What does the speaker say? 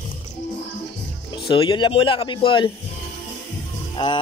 So yun lang muna ka-people.